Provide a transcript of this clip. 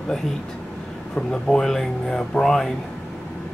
The heat from the boiling brine.